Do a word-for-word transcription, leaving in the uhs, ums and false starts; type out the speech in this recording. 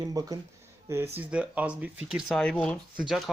Bakın. E, siz de az bir fikir sahibi olun. Sıcak.